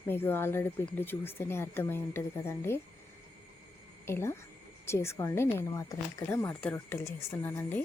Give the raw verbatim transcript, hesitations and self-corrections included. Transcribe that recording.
మీకు ఆల్రెడీ పిండి చూస్తేనే అర్థమై ఉంటుంది కదండి. ఇలా చేసుకోండి. నేను మాత్రం ఇక్కడ మడత రొట్టెలు చేస్తున్నానండి.